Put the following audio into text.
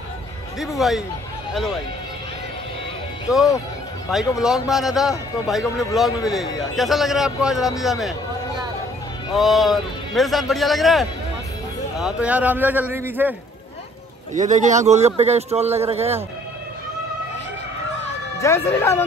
दीपू भाई, हेलो भाई। तो भाई को ब्लॉग में आना था तो भाई को हमने ब्लॉग में भी ले लिया। कैसा लग रहा है आपको आज रामलीला में? और मेरे साथ बढ़िया लग रहा है? हाँ, तो यहाँ रामलीला चल रही है पीछे। ये देखिए यहाँ गोलगप्पे का स्टॉल लग रखा है। जय श्री राम।